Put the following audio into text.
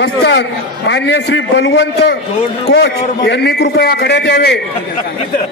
वस्ताद मान्य श्री बलवंत कोच यांनी कृपया आखाड्यात यावे.